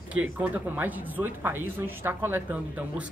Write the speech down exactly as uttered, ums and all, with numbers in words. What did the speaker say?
Que conta com mais de dezoito países, onde a gente está coletando então.